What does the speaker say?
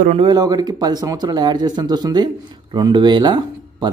2001కి 10 సంవత్సరాలు యాడ్ చేస్తే ఎంత వస్తుంది? 2010.